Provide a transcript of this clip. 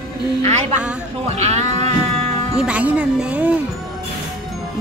아 해봐. 종우 아. 이 많이 났네.